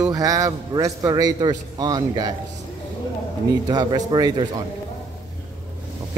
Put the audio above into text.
To have respirators on, guys. You need to have respirators on.